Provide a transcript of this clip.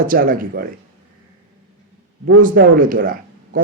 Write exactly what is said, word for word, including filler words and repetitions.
চালাকি করে। বোঝ তাহলে তোরা।